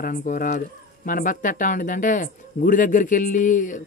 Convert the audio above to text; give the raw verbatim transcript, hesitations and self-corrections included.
అనుకో రాదు. మన భక్తి ఎట్టా ఉండిద్ది అంటే గుడి దగ్గరికి వెళ్ళి.